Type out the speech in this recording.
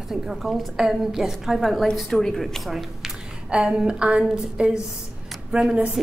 I think they're called. Yes, Clydebank Life Story Group, sorry. And is reminiscent